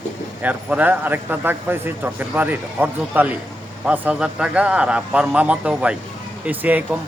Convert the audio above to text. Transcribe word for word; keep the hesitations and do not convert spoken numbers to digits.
এরপরে আরেকটা দাগ পাইছি চকের বাড়ির হরজত আলী পাঁচ হাজার টাকা, আর আব্বার মামাতো ভাই এসিআই।